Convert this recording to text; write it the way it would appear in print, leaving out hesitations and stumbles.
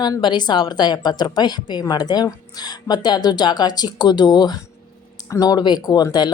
ನಾನು ಬರೀ 1070 ರೂಪಾಯಿ ಪೇ ಮಾಡಿದೆ. ಮತ್ತು ಅದು ಜಾಗ ಚಿಕ್ಕದು, ನೋಡಬೇಕು ಅಂತ ಎಲ್ಲ.